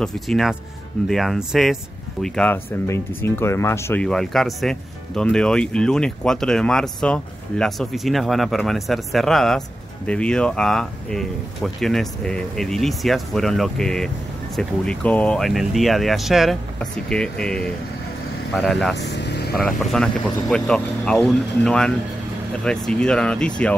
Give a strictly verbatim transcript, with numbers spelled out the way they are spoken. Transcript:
Oficinas de ANSES, ubicadas en veinticinco de mayo y Balcarce, donde hoy, lunes cuatro de marzo, las oficinas van a permanecer cerradas debido a eh, cuestiones eh, edilicias, fueron lo que se publicó en el día de ayer. Así que eh, para las, para las personas que por supuesto aún no han recibido la noticia.